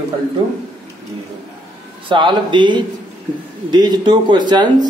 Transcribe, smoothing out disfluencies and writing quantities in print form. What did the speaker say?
Equal to 0. Solve these two questions.